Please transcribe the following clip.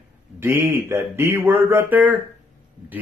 D, that D word right there,